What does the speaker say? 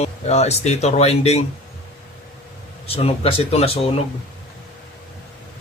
Stator winding. Sunog kasi ito, nasunog.